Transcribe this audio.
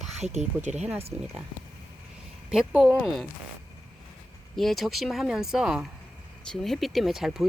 다 이렇게 잎꽂이를 해놨습니다. 백봉 얘 적심하면서 지금 햇빛 때문에 잘 보이.